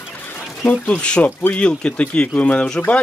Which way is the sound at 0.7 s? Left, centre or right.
Left.